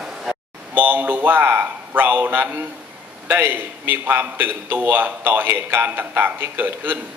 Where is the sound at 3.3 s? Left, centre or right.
Right.